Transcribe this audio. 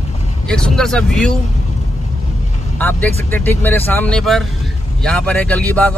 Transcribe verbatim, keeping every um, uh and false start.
एक सुंदर सा व्यू आप देख सकते हैं ठीक मेरे सामने पर। यहाँ पर है कलगी बाग।